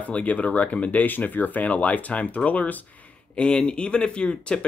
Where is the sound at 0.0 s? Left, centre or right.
Left.